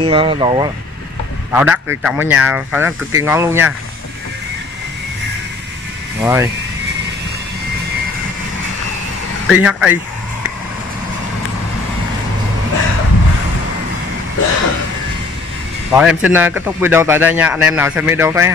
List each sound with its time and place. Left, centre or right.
0.0 s a man's voice: centre
6.2 s speech: centre
9.5 s a man's voice: centre
15.9 s a man's voice: centre